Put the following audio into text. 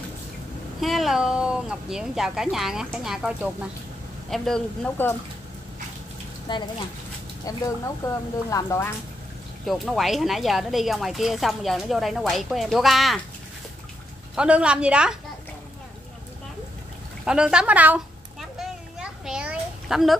Hello, Ngọc Diệu chào cả nhà nha. Cả nhà coi chuột nè. Em đương nấu cơm. Đây là cả nhà. Em đương nấu cơm, đương làm đồ ăn. Chuột nó quậy hồi nãy giờ, nó đi ra ngoài kia xong giờ nó vô đây nó quậy của em. Chuột à, con đương làm gì đó? Con đương tắm ở đâu? Tắm nước mẹ ơi. Tắm nước.